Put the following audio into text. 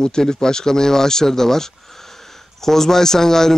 Muhtelif başka meyve ağaçları da var. Kozbaysan Gayri.